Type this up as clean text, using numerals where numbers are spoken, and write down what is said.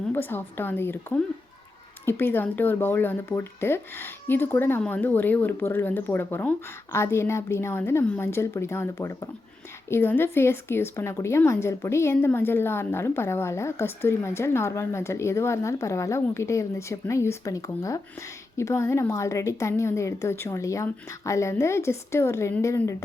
ரொம்ப சாஃப்டாக வந்து இருக்கும். இப்போ இதை வந்துட்டு ஒரு பவுலில் வந்து போட்டுட்டு இது கூட நம்ம வந்து ஒரே ஒரு பொருள் வந்து போட போகிறோம். அது என்ன அப்படின்னா வந்து நம்ம மஞ்சள் பொடி தான் வந்து போட போகிறோம். இது வந்து ஃபேஸ்க்கு யூஸ் பண்ணக்கூடிய மஞ்சள் பொடி. எந்த மஞ்சள்லாம் இருந்தாலும் பரவாயில்ல, கஸ்தூரி மஞ்சள், நார்மல் மஞ்சள் எதுவாக இருந்தாலும் பரவாயில்ல, உங்ககிட்ட இருந்துச்சு அப்படின்னா யூஸ் பண்ணிக்கோங்க. இப்போ வந்து நம்ம ஆல்ரெடி தண்ணி வந்து எடுத்து வச்சோம் இல்லையா, அதில் வந்து ஜஸ்ட்டு ஒரு ரெண்டு ரெண்டு.